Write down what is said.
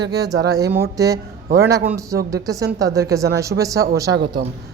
যারা এই মুহূর্তে হরিণাকুণ্ড চোখ দেখতেছেন তাদেরকে জানাই শুভেচ্ছা ও স্বাগতম।